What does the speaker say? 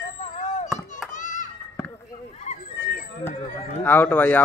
Out भाई।